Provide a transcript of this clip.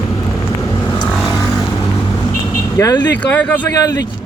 Geldik, Aygaz'a geldik.